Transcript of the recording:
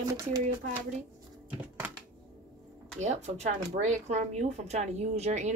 Material poverty. Yep, from trying to breadcrumb you, from trying to use your energy.